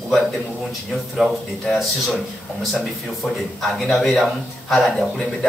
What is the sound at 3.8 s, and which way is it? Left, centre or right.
A man's voice, centre.